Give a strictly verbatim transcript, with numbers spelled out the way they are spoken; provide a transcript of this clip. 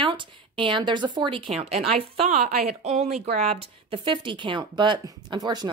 And there's a forty count. And I thought I had only grabbed the fifty count, but unfortunately,